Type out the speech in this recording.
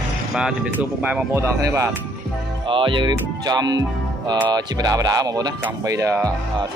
បាទជំរាបសួរពុកម៉ែបងប្អូនទាំងអស់គ្នាបាទយើងរៀបចំជាបដាបដាបងប្អូនណាចង់បីដល់។